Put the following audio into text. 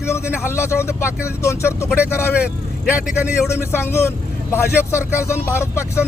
त्यांनी हल्ला चढवून ते पाकिस्तानचे दोन चार तुकडे करावेत. या ठिकाणी एवढं मी सांगून भाजप सरकारचं आणि भारत पाकिस्तान.